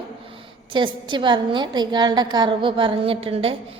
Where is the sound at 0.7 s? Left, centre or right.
Centre.